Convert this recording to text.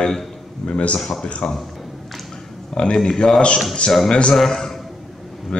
ממזח הפחם. אני ניגש אל קצה המזח.